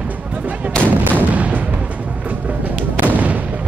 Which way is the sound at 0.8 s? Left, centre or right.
Right.